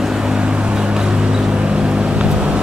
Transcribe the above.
(no speech)